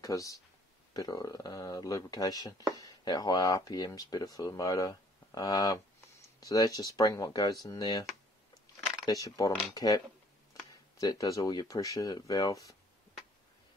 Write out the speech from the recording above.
Because better lubrication at high RPMs, better for the motor. So that's your spring what goes in there. That's your bottom cap. That does all your pressure valve.